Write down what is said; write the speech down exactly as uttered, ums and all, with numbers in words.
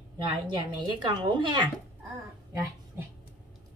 Rồi giờ mẹ với con uống ha. Rồi đây.